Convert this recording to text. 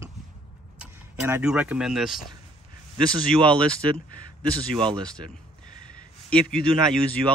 And I do recommend this. This is UL listed. This is UL listed. If you do not use UL